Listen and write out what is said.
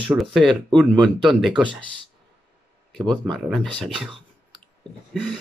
Suelo hacer un montón de cosas. Qué voz más rara me ha salido.